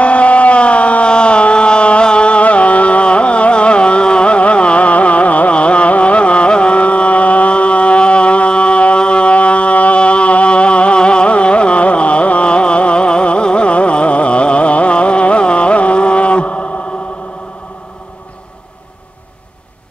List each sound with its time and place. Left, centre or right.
0.0 s a sound: left
1.0 s music: left
5.5 s carnatic music: left
9.9 s music: left